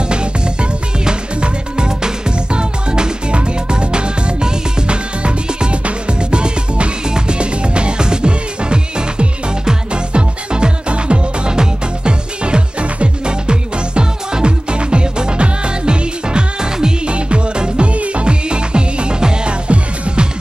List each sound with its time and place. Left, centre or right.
0.1 s music: right
18.2 s music: right